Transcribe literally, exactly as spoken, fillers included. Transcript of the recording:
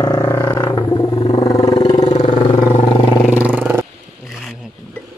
Unahan natin.